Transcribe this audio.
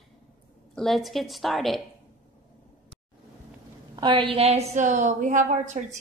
Let's get started. All right, you guys, so we have our tortilla.